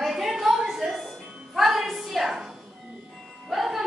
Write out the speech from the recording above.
My dear novices, Father is here. Welcome.